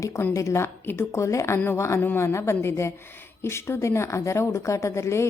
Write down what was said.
ಮಾಡಿಕೊಂಡಿಲ್ಲ. ಇದು ಕೊಲೆ ಅನ್ನುವ ಅನುಮಾನ ಬಂದಿದೆ. ಇಷ್ಟು ದಿನ ಅದರ ಹುಡುಕಾಟದಲ್ಲೇ.